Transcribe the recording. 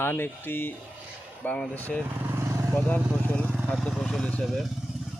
ধান একটি বাংলাদেশের প্রধান ফসল, খাদ্য ফসল হিসেবে।